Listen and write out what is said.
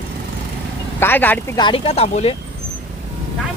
काय गाडी, ती गाडी का थांबवली?